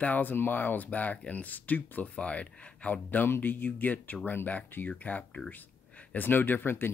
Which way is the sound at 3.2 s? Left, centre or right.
Left.